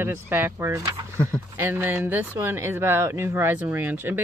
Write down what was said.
It's backwards. And then this one is about New Horizon Ranch. And